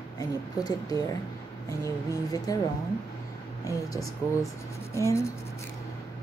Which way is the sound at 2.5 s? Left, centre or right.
Centre.